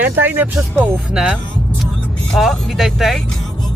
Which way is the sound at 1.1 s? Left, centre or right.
Centre.